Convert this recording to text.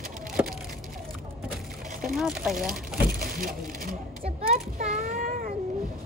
Kenapa ya? Cepetan.